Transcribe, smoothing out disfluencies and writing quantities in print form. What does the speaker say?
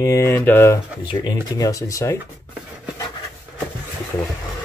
And is there anything else inside? Take a look.